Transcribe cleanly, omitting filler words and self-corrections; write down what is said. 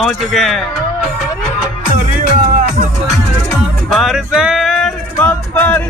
पहुंच चुके हैं। बारसेर बब्बर।